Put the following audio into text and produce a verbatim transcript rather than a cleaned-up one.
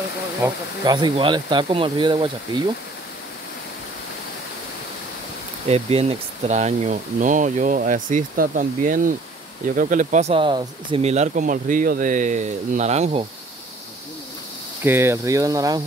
Oh, casi igual está como el río de Guachapillo. Es bien extraño. No, yo así está también. Yo creo que le pasa similar como al río de Naranjo. Que el río del Naranjo.